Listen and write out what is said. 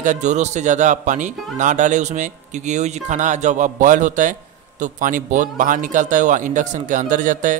ज़रूरत से ज़्यादा आप पानी ना डालें उसमें, क्योंकि ये खाना जब आप बॉयल होता है तो पानी बहुत बाहर निकलता है, वो इंडक्शन के अंदर जाता है।